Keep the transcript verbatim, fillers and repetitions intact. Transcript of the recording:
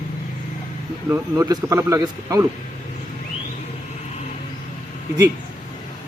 నోట్లేసుకో, పలపులాగేసుకో, నవ్వులు. ఇది.